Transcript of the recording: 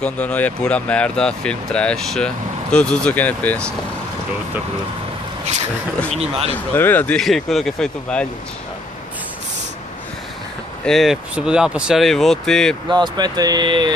Secondo noi è pura merda, film trash. Tu Zuzzo che ne pensi? Brutto, brutto. Minimale proprio. È vero di quello che fai tu meglio. E se possiamo passare ai voti. No, aspetta.